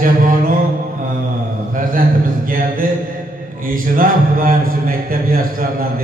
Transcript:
Banu farzandimiz geldi. İnşallah Xudoyim shu maktab yoshlaridan.